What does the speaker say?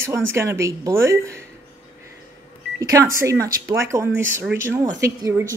This one's going to be blue. You can't see much black on this original. I think the original.